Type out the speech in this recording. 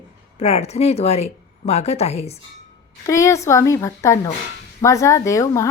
प्रार्थनेद्वारे मागत आहेस. प्रिय स्वामी भक्तांनो, माझा देव महा.